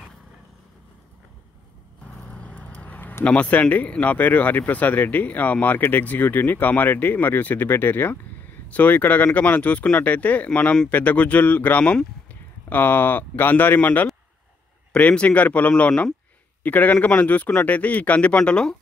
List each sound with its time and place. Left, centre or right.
2.1 s vehicle: centre
3.3 s speech: centre